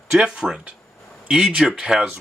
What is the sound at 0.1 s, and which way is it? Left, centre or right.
Speech, centre.